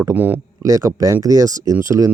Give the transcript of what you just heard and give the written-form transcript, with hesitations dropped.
లేక pancreas insulin.